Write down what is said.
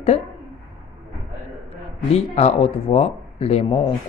Lis à haute voix les mots en.